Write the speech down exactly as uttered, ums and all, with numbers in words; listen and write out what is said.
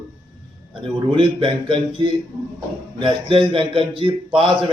आणि उर्वरित बँकांची, नॅशनलाइज बँकांची पाच.